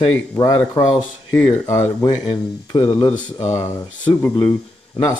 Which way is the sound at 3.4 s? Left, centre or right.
Left.